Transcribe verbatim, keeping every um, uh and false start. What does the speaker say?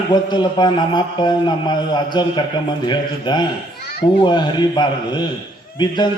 ಗೊತ್ತಿಲ್ಲಪ್ಪ, ನಮ್ಮಪ್ಪ ನಮ್ಮ ಅಜ್ಜನ ಕರ್ಕೊಂಬಂದು ಹೇಳ್ತಿದ್ದ, ಹೂವು ಹರಿಬಾರ್ದು ಬಿದ್ದಂತ.